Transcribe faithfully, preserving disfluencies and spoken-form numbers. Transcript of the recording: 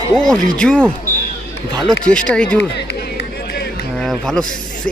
ও রিজু, ভালো চেষ্টা রিজুর, হ্যাঁ, ভালো।